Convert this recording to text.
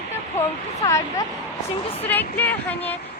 Korku sardı. Çünkü sürekli hani.